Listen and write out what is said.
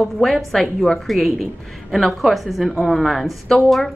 Website you are creating. And of course, it's an online store.